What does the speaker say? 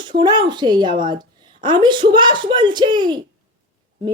শোনাও সেই আওয়াজ, আমি সুভাষ বলছি।